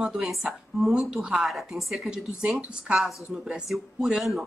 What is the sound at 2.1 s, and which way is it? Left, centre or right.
Speech, centre.